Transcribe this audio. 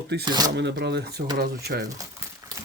Тисяч з вами набрали цього разу чаю.